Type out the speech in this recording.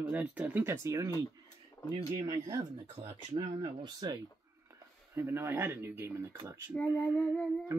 I think that's the only new game I have in the collection. I don't know. We'll see. I don't even know I had a new game in the collection. I